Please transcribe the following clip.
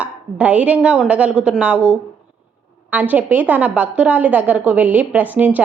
ధైర్యంగా ఉండగలుగుతున్నావు అని చెప్పి తన భక్తురాలి దగ్గరకు వెళ్ళి ప్రశ్నించారు.